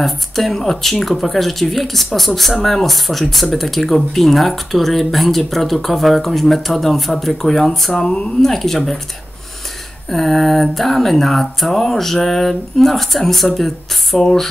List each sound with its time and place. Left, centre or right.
0.0 s speech: centre
7.9 s speech: centre
10.0 s speech: centre